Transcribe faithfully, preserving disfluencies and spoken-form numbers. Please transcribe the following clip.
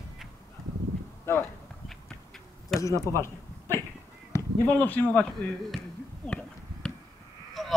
Dawaj. Teraz już na poważnie. Pyk. Nie wolno przyjmować yy, udem.